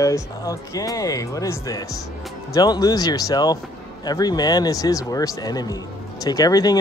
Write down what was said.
Okay, what is this? Don't lose yourself. Every man is his worst enemy. Take everything.